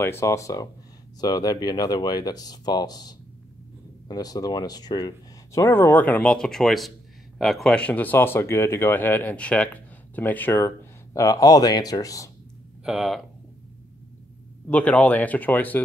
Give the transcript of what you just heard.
Place also. So that'd be another way that's false. And this other one is true. So whenever we're working on multiple choice questions, it's also good to go ahead and check to make sure all the answers, look at all the answer choices.